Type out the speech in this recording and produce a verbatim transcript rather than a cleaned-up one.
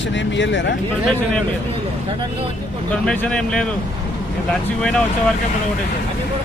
ఏమి ఇయ్యలేరా? ఇన్ఫర్మేషన్ ఏం లేదు, ఇన్ఫర్మేషన్ ఏం లేదు. నేను లంచ్కి పోయినా వచ్చే వరకే కొలగొట్టేశారు.